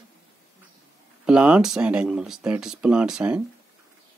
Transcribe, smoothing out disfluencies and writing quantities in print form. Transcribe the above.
Plants and animals, that is plants and